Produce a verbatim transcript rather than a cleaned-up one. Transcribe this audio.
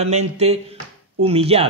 Humillado.